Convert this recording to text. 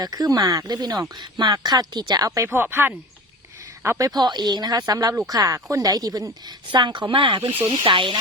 ก็คือหมากเด้อพี่น้องหมากคัดที่จะเอาไปเพาะพันธุ์ เอาไปเพาะเองนะคะสำหรับลูกค้าคนใดที่เพิ่นสั่งเขามาเพิ่นสนใจนะ